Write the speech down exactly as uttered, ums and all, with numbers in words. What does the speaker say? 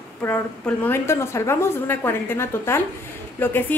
Por, por el momento nos salvamos de una cuarentena total. Lo que sí